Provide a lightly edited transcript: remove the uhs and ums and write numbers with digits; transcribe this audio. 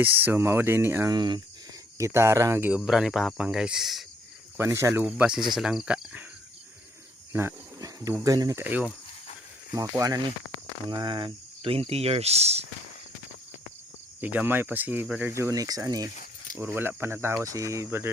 So mao din ni ang gitara nga giobra ni Papang, guys. Kuan ni siya, lubas ni siya sa langka. Na dugay na ni kayo. Mga kuan na ni, mga 20 years. Igamay pa si Brother Junix ani or wala pa natawo si Brother.